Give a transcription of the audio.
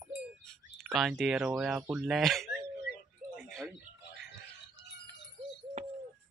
काई देर होया कुल्ले।